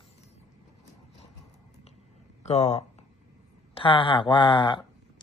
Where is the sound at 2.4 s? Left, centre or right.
Centre.